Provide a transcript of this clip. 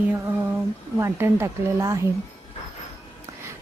वाटण टाकलेलं आहे.